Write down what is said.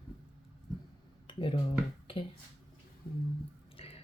이렇게.